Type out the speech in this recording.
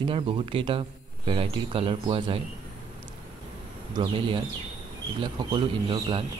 বহুত কেইটা ভেৰাইটিৰ কালাৰ পোৱা যায় ব্ৰমেলিয়াত। এইবিলাক সকলো ইনড'ৰ প্লাণ্ট।